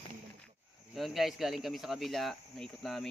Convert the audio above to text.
Yun guys, galing kami sa kabila. Naikot namin.